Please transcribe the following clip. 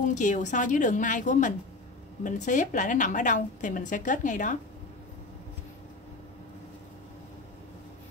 Vuông chiều so với đường may của mình xếp là nó nằm ở đâu thì mình sẽ kết ngay đó.